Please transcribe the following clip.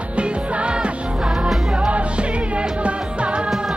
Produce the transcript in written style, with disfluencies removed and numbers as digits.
Пейзаж, замерзшие глаза.